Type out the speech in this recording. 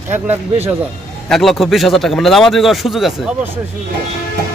1,20,000। 1,20,000 টাকা, মানে দামাদামি করার সুযোগ আছে? অবশ্যই সুযোগ আছে।